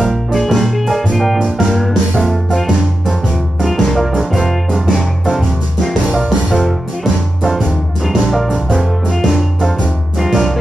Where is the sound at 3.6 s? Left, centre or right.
Centre.